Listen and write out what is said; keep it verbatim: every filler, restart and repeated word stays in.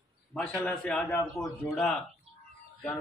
माशाल्लाह से आज आपको जोड़ा।